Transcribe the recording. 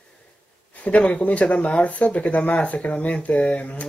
Vediamo che comincia da marzo, perché da marzo chiaramente.